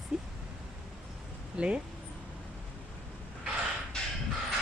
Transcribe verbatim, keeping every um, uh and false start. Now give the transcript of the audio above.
See? Le.